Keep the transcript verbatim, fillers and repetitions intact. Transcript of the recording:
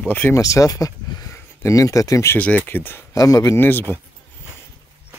يبقى في مسافة ان انت تمشي زي كده. اما بالنسبة.